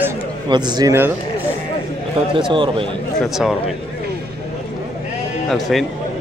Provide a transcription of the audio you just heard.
وهذا الزين هذا؟ عطاو 43. 43 2000.